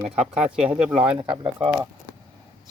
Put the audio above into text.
นะครับฆ่าเชื้อให้เรียบร้อยนะครับ แล้วก็